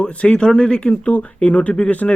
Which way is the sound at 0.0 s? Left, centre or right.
Left.